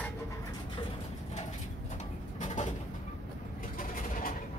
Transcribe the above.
(no speech)